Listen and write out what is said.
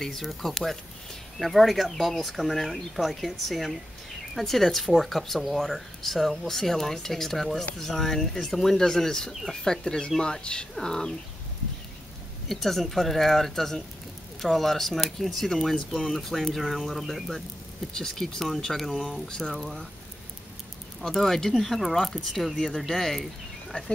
Easier to cook with. And I've already got bubbles coming out. You probably can't see them. I'd say that's 4 cups of water. So we'll see how long it takes to boil. This design is the wind doesn't affect it as much. It doesn't put it out. It doesn't draw a lot of smoke. You can see the wind's blowing the flames around a little bit, but it just keeps on chugging along. So although I didn't have a rocket stove the other day, I think